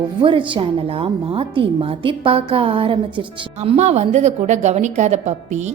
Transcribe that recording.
ஒவ்வொரு சேனலா மாத்தி மாத்தி பார்க்க ஆரம்பிச்சிருச்சு. அம்மா வந்ததை கூட கவனிக்காத பப்பி.